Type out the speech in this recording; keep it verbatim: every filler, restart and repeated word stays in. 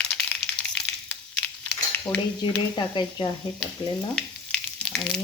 थोडे जिरे टाकायचे आहेत आपल्याला आणि.